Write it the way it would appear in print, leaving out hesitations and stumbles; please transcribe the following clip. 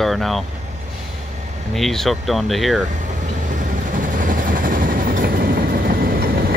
Are now, and he's hooked onto here.